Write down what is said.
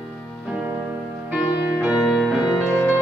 (no speech)